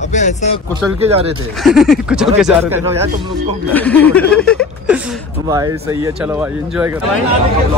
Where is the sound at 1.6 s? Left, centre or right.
Centre.